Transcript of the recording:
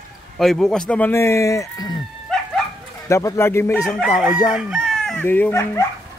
Oy, bukas naman eh, dapat lagi may isang tao dyan. Hindi yung